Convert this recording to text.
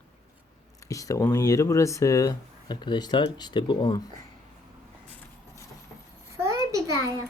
İşte onun yeri burası. Arkadaşlar, işte bu 10. Sonra bir daha yap.